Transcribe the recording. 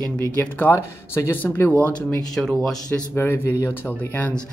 Gift card. So you simply want to make sure to watch this very video till the end.